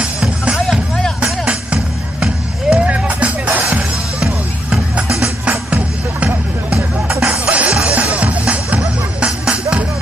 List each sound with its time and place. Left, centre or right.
0.0 s music: centre
0.7 s music: centre
1.2 s music: centre
5.0 s music: centre
5.4 s music: right